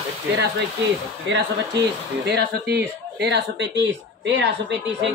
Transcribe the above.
1321, 1325, 1330, 1335, 1335।